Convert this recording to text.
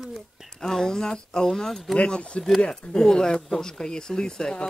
А у нас дома Значит, сибиряк. Голая кошка есть, лысая.